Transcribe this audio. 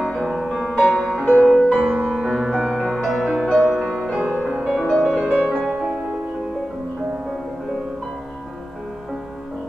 (no speech)